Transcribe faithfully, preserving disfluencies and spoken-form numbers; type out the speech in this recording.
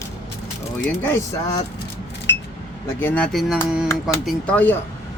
So, yan guys, at lagyan natin ng konting toyo.